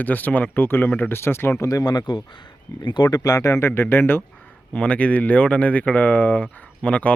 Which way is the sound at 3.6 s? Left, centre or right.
Left.